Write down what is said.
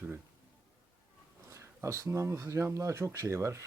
Türü. Aslında anlatacağım daha çok şey var.